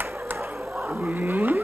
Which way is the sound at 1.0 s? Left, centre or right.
Right.